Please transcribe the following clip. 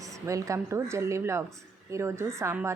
Welcome to Jalli vlogs. ఈరోజు సాంబార్.